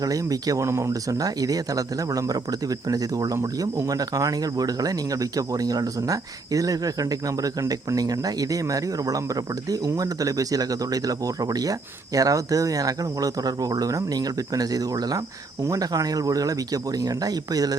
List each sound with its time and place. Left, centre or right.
0.0 s speech: right